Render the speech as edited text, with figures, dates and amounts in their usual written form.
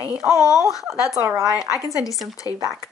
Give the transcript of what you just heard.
Oh, that's all right. I can send you some tea back.